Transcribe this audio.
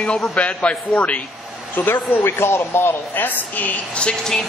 Over bed by 40. So therefore we call it a model SE16.